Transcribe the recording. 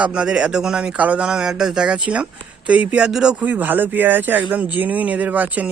আপনাদের এতক্ষণ আমি কালো দানা ম্যাড্রাস দেখাচ্ছিলাম। তো এই পেয়ার দুটো খুবই ভালো পেয়ার আছে, একদম জেনুইন এদের বাচ্চা।